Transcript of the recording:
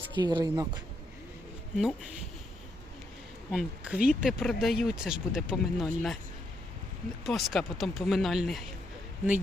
Ринок. Ну, он квіти продають, це ж буде поминальна Пасха, потім поминальний.